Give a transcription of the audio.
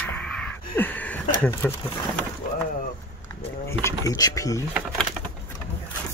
Wow. HHP.